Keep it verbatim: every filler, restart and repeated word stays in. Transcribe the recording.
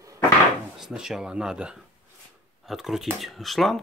Сначала надо открутить шланг.